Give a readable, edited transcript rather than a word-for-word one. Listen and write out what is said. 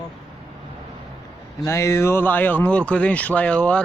Ine eziz dost aýagyny görkezeýin, şul aýagy bar.